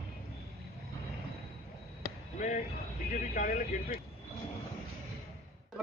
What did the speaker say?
मैं बीजेपी कार्यालय गेट पे।